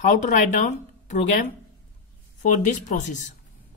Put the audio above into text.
How to write down program for this process.